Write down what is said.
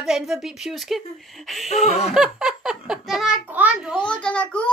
Inde forbi Pjuske. Den har et grønt hoved, den er gul.